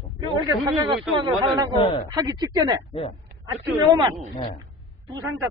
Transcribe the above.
그 올해 사과가 수확을 하려고 하기 직전에 아침에 오면 두 상자.